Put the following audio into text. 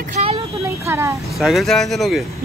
खा लो तो नहीं खा रहा है। साइकिल चलाने चलोगे?